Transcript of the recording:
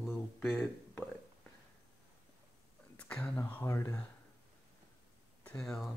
A little bit, but it's kind of hard to tell.